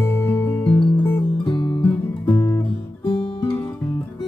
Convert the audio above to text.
(no speech)